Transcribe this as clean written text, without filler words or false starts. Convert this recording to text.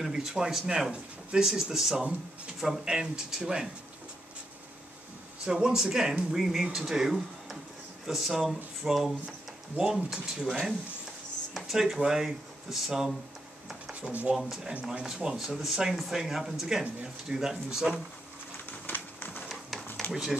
Going to be twice now. This is the sum from n to 2n. So once again, we need to do the sum from 1 to 2n, take away the sum from 1 to n minus 1. So the same thing happens again. We have to do that new sum, which is